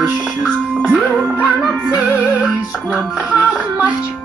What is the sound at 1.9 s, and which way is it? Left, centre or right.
Music, centre.